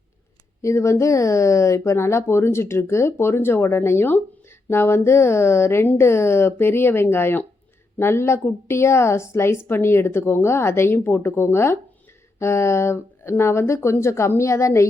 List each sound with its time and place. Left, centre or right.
0.6 s a woman's voice: left